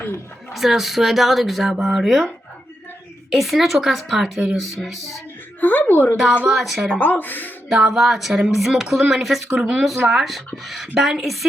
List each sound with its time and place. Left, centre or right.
0.5 s speech: centre
3.3 s speech: centre
5.5 s speech: left
6.5 s speech: centre
7.0 s speech: left
7.7 s speech: centre